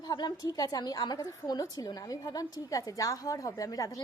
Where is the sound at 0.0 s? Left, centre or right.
Left.